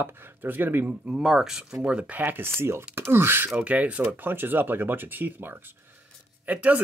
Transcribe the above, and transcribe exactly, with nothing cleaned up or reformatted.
There's gonna be marks from where the pack is sealed. Oosh, okay? So it punches up like a bunch of teeth marks. It doesn't.